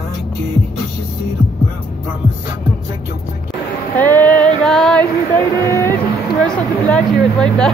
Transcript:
Hey guys, we made it! We're at the Bellagio right now.